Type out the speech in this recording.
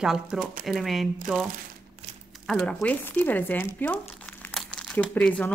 Altro elemento. Allora, questi per esempio, che ho preso.